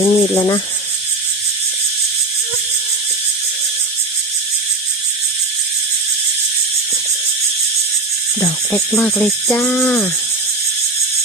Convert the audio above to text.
มีดแล้วนะ ดอกเล็กมากเลยจ้า